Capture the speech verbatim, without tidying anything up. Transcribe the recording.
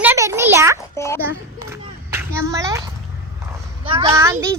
പിന്നെ വരുന്നില്ല. ദാ, നമ്മളെ ഗാന്ധി.